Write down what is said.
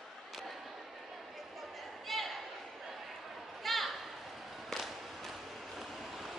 Escolta izquierda. Ya.